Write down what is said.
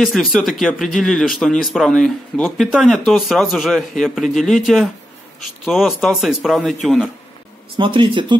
Если все-таки определили, что неисправный блок питания, то сразу же и определите, что остался исправный тюнер. Смотрите, тут